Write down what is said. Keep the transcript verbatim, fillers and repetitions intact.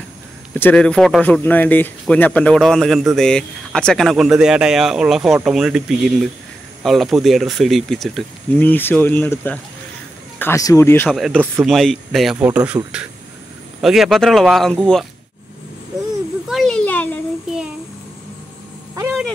ചെറിയൊരു ഫോട്ടോഷൂട്ടിന് വേണ്ടി കുഞ്ഞപ്പന്റെ കൂടെ വന്നിട്ടുണ്ട്. ദേ ആ ചെക്കനെ കൊണ്ട് ദേ അടയ ഉള്ള ഫോട്ടോ മുഴുവൻ ഇടിപ്പിക്കുന്നുണ്ട്. അവളുടെ പുതിയ ഡ്രസ്സ് ഇടിപ്പിച്ചിട്ട് മീഷോയിൽ നിന്നെടുത്ത കാശ് കൂടിയ ഡ്രസ്സുമായി ഡയ ഫോട്ടോഷൂട്ട്. ഓക്കെ, അപ്പം അത്രയുള്ള വാ, നമുക്ക് പോവാ. ഇത് കൊള്ളില്ലല്ലോ നോക്കിയേ.